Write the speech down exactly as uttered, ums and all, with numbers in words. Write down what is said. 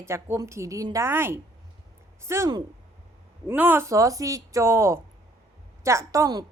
จากกรมที่ดินได้ ซึ่งนสสี่จ จะต้อง